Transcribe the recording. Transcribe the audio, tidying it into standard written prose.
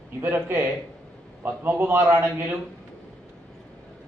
ഇവരൊക്കെ പത്മകുമാറാണെങ്കിലും.